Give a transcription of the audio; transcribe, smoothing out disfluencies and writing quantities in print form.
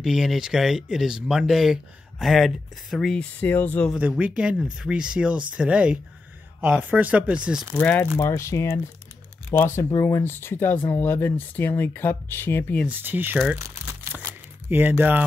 B&H guy. It is Monday. I had 3 sales over the weekend and 3 sales today. First up is this Brad Marchand, Boston Bruins 2011 Stanley Cup Champions t-shirt. And